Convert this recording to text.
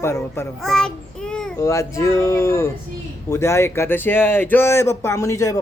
परवा परवा परवा. ओ आजू, उद्या एकादशी आहे. जय बाप्पा मुनी, जय बाप्पा.